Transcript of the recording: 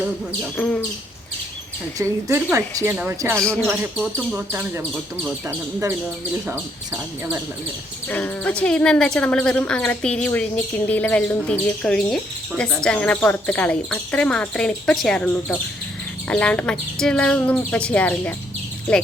പക്ഷെ ഇതൊരു പക്ഷിയാണ്. പക്ഷെ അതുകൊണ്ട് പറയാം, പോത്തും പോത്താണ്, ചെമ്പോത്തും പോത്താണ്, എന്താ പിന്നെ തമ്മിൽ സാമ്യത ഉള്ളത്? ഇപ്പോൾ ചെയ്യുന്ന എന്താ വെച്ചാൽ നമ്മൾ വെറും അങ്ങനെ തിരി ഒഴിഞ്ഞ് കിണ്ടിയിലെ വെള്ളവും തിരിയൊക്കെ ഒഴിഞ്ഞ് ജസ്റ്റ് അങ്ങനെ പുറത്ത് കളയും. അത്രേ മാത്രമേ ഇപ്പം ചെയ്യാറുള്ളൂ കേട്ടോ. അല്ലാണ്ട് മറ്റുള്ളതൊന്നും ഇപ്പം ചെയ്യാറില്ല അല്ലേ?